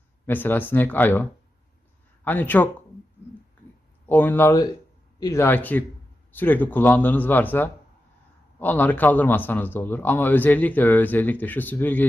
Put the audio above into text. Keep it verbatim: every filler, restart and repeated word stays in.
Mesela Snake nokta I O. Hani çok oyunlarda illaki sürekli kullandığınız varsa onları kaldırmasanız da olur. Ama özellikle ve özellikle şu süpürge.